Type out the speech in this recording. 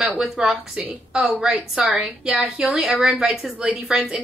Out with Roxy. Oh, right, sorry. Yeah, he only ever invites his lady friends and